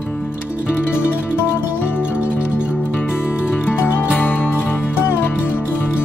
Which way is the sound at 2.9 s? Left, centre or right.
Centre.